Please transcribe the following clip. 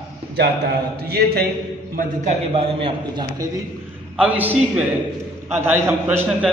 जाता है। तो ये थे मध्यिका के बारे में आपको जानकारी दी। अब इसी पे आधारित हम प्रश्न।